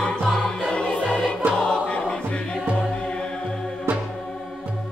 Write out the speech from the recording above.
Mater misericordiae.